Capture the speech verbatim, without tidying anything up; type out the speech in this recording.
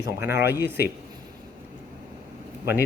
สองพันห้าร้อยยี่สิบ วันนี้